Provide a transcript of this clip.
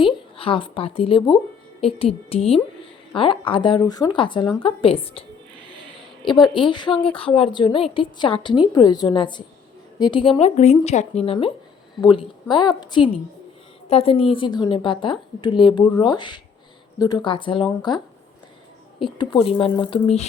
Half পাতিলেবু, একটি ডিম আর আদা রসুন কাঁচা লঙ্কা পেস্ট। এবার এর সঙ্গে খাওয়ার জন্য একটি চাটনির প্রয়োজন আছে, যেটিকে আমরা গ্রিন চাটনি নামে বলি বা চিনি। তাতে নিয়েছি ধনে পাতা, একটু লেবুর রস, দুটো কাঁচা লঙ্কা, একটু পরিমাণ মতো মিষ্টি।